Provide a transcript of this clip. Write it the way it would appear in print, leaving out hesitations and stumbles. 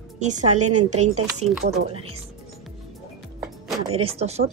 Y salen en $35. A ver estos otros.